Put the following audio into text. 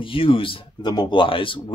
Use the Mobilyze.